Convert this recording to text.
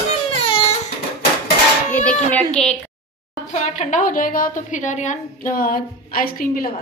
ये देखिए मेरा केक थोड़ा ठंडा हो जाएगा तो फिर आर्यन आइसक्रीम भी लगा।